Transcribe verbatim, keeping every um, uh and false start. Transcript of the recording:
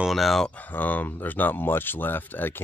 Going out, um, there's not much left at